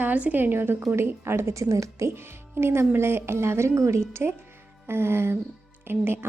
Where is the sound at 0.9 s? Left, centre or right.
Right.